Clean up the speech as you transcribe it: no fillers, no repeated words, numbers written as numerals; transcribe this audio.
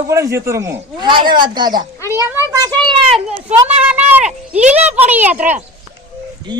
પડે ને ખેતરમાં. સારી વાત કાકા. અને એમાંય પાછો એ ચોમાસાનો લીલો પડી યાત્ર. ઈ.